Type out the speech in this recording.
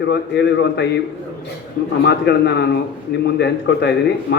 ಹೇಳಿರುವಂಥ ಈ ಮಾತುಗಳನ್ನು ನಾನು ನಿಮ್ಮ ಮುಂದೆ ಹಂಚ್ಕೊಳ್ತಾ ಇದ್ದೀನಿ.